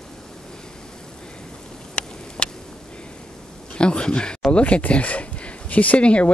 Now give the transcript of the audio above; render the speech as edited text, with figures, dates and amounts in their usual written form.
Oh, come on. Oh, look at this. She's sitting here.